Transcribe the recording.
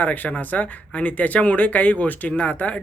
आरक्षणाचा आणि त्याच्यामुळे काही गोष्टींना आता.